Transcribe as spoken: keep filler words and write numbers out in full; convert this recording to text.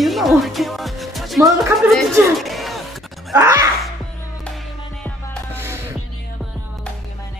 Não. Mano, o cabelo do Diego. Ah!